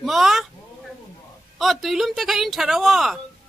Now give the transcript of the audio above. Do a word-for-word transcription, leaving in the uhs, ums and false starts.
Maw? Aw, tuilum te kha in tha ro aw.